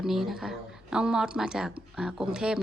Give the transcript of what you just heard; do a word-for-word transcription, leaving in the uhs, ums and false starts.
นี้นะคะ น้องมอสมาจากอ่ากรุงเทพ.